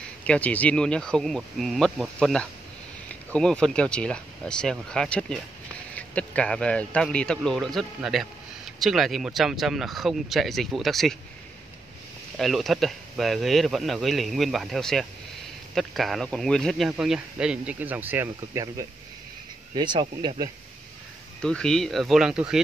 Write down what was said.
Keo chỉ zin luôn nhé, không có mất một phân nào, không có một phân keo chỉ là xe còn khá chất như vậy. Tất cả về táp ly táp lô vẫn rất là đẹp. Chiếc này thì 100% là không chạy dịch vụ taxi. Nội thất đây, về ghế thì vẫn là ghế lỉ nguyên bản theo xe. Tất cả nó còn nguyên hết nhá các bác nhá. Đây là những cái dòng xe mà cực đẹp như vậy. Ghế sau cũng đẹp đây. Túi khí, vô lăng túi khí.